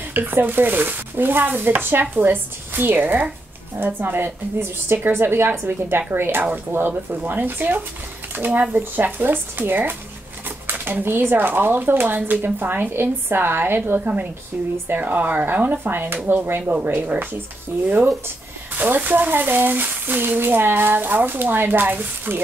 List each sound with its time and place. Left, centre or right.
0.1 s speech: right